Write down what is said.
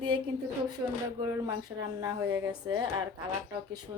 দিয়ে কিন্তু খুব সুন্দর গরুর মাংস রান্না হয়ে গেছে, আর কালারটাও কি সুন্দর।